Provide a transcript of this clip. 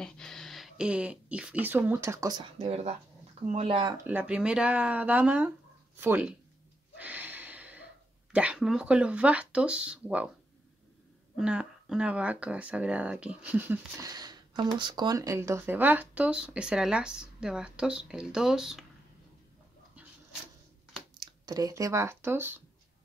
Y hizo muchas cosas, de verdad. Como la primera dama, full. Ya, vamos con los bastos. Wow. Una vaca sagrada aquí. Vamos con el 2 de bastos. Ese era el as de bastos. El 2. 3 de bastos.